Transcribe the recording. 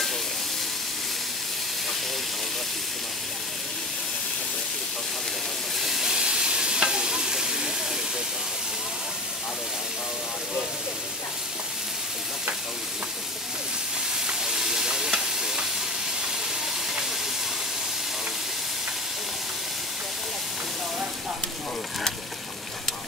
(no speech)